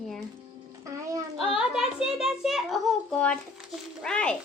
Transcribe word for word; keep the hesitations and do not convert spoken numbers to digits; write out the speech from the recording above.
Yeah. I am. Oh, that's it, that's it. Oh God. Right.